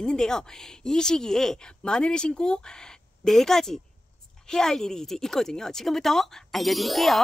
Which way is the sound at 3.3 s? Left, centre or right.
Centre.